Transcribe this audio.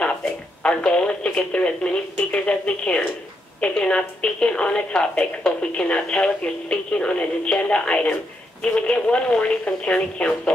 Topic. Our goal is to get through as many speakers as we can. If you're not speaking on a topic, or if we cannot tell if you're speaking on an agenda item, you will get one warning from County Council.